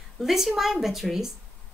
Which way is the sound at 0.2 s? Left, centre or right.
Centre.